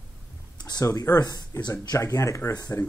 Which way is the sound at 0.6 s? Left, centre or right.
Left.